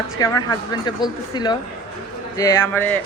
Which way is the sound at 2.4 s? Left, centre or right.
Centre.